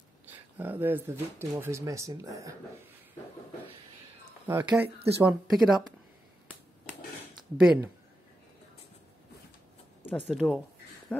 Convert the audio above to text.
There's the victim of his mess in there. Okay, this one, pick it up. Bin. That's the door.